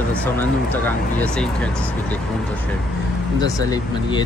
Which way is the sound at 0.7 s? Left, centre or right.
Centre.